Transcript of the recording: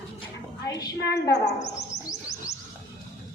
Ayushman Bhava.